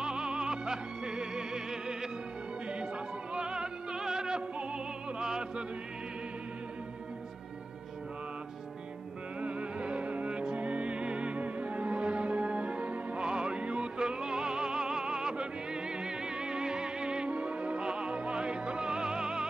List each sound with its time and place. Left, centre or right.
0.0 s music: centre
3.3 s music: right
9.4 s music: right